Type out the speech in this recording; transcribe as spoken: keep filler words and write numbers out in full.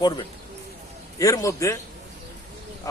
করবেন। এর মধ্যে।